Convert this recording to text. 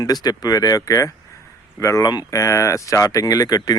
Step വരെയൊക്കെ വെള്ളം സ്റ്റാർട്ടിങ്ങിൽ കെട്ടി.